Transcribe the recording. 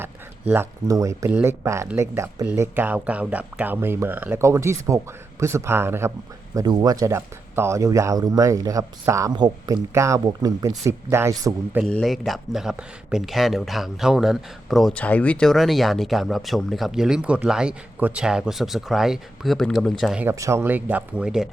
8 หลักหน่วยเป็นเลข 8 เลขดับเป็นเลข 9 9 ดับ 9 ไม่มา แล้วก็วันที่ 16 พฤษภานะครับ มาดูว่าจะดับต่อยาวๆหรือไม่นะครับ 3 6 เป็น 9 บวก 1 เป็น 10 ได้ 0 เป็นเลขดับนะครับ เป็นแค่แนวทางเท่านั้น โปรดใช้วิจารณญาณในการรับชมนะครับ อย่าลืมกดไลค์ กดแชร์ กด Subscribe เพื่อเป็นกำลังใจให้กับช่องเลขดับหวยเด็ด